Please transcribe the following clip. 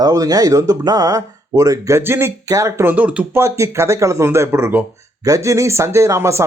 அதாவதுங்க இது வந்து எப்படின்னா ஒரு கஜினி கேரக்டர் வந்து ஒரு துப்பாக்கி கதைக்களத்தில் இருந்தால் எப்படி இருக்கும்? கஜினி சஞ்சய் ராமசாமி.